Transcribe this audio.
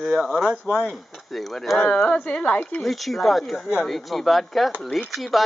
Rice wine. Let's see, what is it? See, lychee. Lychee vodka. Yeah, lychee vodka? Lychee vodka.